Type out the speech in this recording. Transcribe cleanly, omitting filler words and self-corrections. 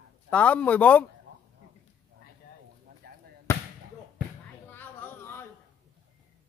8-14.